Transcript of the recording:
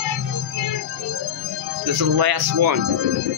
This is the last one.